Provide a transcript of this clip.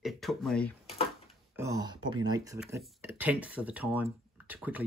It took me, probably an eighth of a tenth of the time to quickly